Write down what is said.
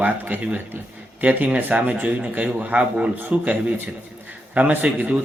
વાત કહેવી હતી. તેથી મેં સામે જોઈને કહ્યું, હા બોલ, શું કહેવી છે? રમેશે કીધું.